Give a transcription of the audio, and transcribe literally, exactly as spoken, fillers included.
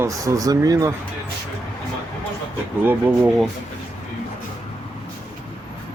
У нас заміна лобового.